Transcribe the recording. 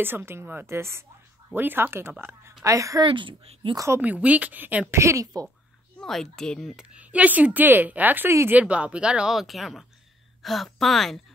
Something about this. What are you talking about? I heard you. You called me weak and pitiful. No, I didn't. Yes, you did. Actually, you did, Bob. We got it all on camera. Fine.